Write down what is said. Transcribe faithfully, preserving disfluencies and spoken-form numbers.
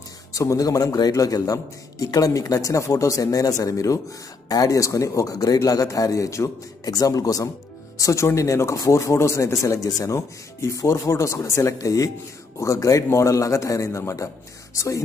So ముందుగా మనం గ్రైడ్లోకి వెళ్దాం. ఇక్కడ మీకు నచ్చిన ఫొటోస్ ఎన్నైనా సరే మీరు యాడ్ చేసుకొని ఒక గ్రైడ్ లాగా తయారు చేయొచ్చు. ఎగ్జాంపుల్ కోసం సో చూడండి, నేను ఒక ఫోర్ ఫొటోస్ని అయితే సెలెక్ట్ చేశాను. ఈ ఫోర్ ఫొటోస్ కూడా సెలెక్ట్ అయ్యి ఒక గ్రైడ్ మోడల్ లాగా తయారైందనమాట. సో.